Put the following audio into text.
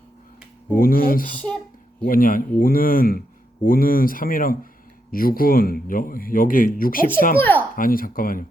5는 110. 아니야, 5는 3이랑 6은 여기 63. 119요. 아니, 잠깐만요.